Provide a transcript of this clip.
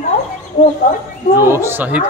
जो शहीद।